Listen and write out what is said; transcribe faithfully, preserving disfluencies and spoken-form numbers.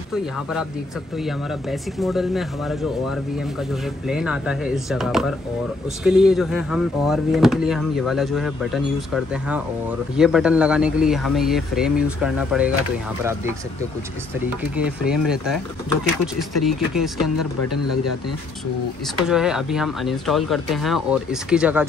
तो यहाँ पर आप देख सकते हो ये हमारा बेसिक मॉडल में हमारा जो O R V M का जो है प्लेन आता है इस जगह पर, और उसके लिए जो है हम O R V M के लिए हम ये वाला जो है बटन यूज़ करते हैं और ये बटन लगाने के लिए हमें ये फ्रेम यूज़ करना पड़ेगा। तो यहाँ पर आप देख सकते हो कुछ इस तरीके के फ्रेम रहता है जो कि कुछ इस तरीके के इसके अंदर बटन लग जाते हैं। सो इसको जो है अभी हम अनइंस्टॉल करते हैं और इसकी जगह।